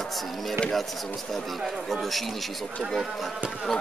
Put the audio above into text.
I miei ragazzi sono stati proprio cinici sotto porta, proprio.